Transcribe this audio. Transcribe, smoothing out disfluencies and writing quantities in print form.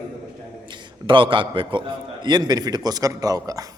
ಡ್ರಾವಕ ಹಾಕಬೇಕು. ಏನು ಬೆನಿಫಿಟ್ಗೋಸ್ಕರ ದ್ರಾವಕ?